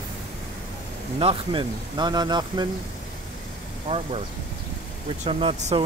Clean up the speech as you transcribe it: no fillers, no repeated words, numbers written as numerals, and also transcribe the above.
Nachman, Nana Nachman artwork, which I'm not so